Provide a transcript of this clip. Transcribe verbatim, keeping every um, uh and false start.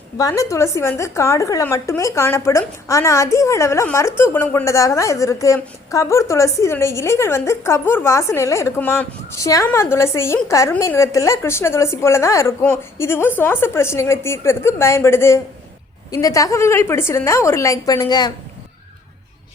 வன துளசி வந்து காடுகளில் மட்டுமே காணப்படும். ஆனால் அதிக அளவில் மருத்துவ குணம் கொண்டதாக தான் இது இருக்குது. கபூர் துளசி, இதனுடைய இலைகள் வந்து கபூர் வாசனையில் இருக்குமா. ஷியாமா துளசியும் கருமை நிறத்தில் கிருஷ்ண துளசி போல தான் இருக்கும். இதுவும் சுவாச பிரச்சனைகளை தீர்க்கிறதுக்கு பயன்படுது. இந்த தகவல்கள் பிடிச்சிருந்தா ஒரு லைக் பண்ணுங்க.